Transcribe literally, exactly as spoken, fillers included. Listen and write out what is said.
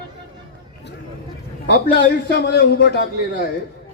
आपल्या आयुष्यामध्ये उभं टाकलेलं आहे.